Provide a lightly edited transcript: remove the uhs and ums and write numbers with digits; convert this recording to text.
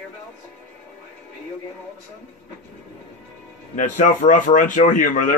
Belts? Video game all of a sudden? And that self-referential humor, there.